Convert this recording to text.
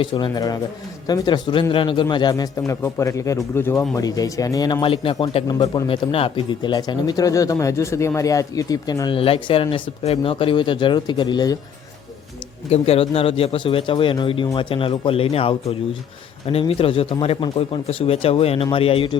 સુરેન્દ્રનગર. તો મિત્રો, સુરેન્દ્રનગરમાં જ આ ભેંસ તમને પ્રોપર એટલે કે રૂબરૂ જોવા મળી જાય છે અને એના માલિકના કોન્ટેક્ટ નંબર પણ મેં તમને આપી દીધેલા છે. અને મિત્રો, જો તમે હજુ સુધી અમારી આ યુટ્યુબ ચેનલને લાઇક, શેર અને સબસ્ક્રાઈબ ન કરી હોય તો જરૂરથી કરી લેજો, કેમ કે રોજના રોજ જે પશુ વેચાવ હોય એનો વિડીયો હું આ ચેનલ ઉપર લઈને આવતો જ હોઉં છું. અને મિત્રો, જો તમારે પણ કોઈ પણ પશુ વેચાવવું હોય અને મારી આ યુટ્યુબ